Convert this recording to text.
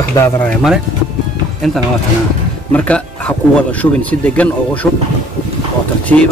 Wax daadanaya male. Intana waa tanaa. Marka ha ku wada shubin, si degan oogu shub oo tartiiba.